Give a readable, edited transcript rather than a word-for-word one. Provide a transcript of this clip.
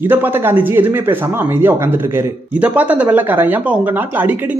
இதை பார்த்த காந்திஜி எதுவுமே பேசாம அமைதியா உட்காந்துட்டு இருக்காரு. இதை பார்த்த அந்த வெள்ளைக்காரன், ஏன்பா உங்க நாட்டுல அடிக்கடி